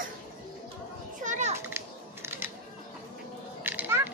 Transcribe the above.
সরো।